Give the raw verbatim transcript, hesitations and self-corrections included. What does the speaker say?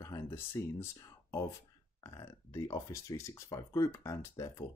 behind the scenes of uh, the Office three sixty-five group and therefore